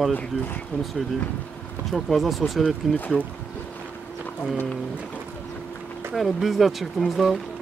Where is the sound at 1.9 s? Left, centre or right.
Centre.